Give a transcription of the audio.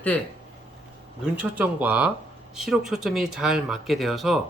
때 눈 초점과 시력 초점이 잘 맞게 되어서.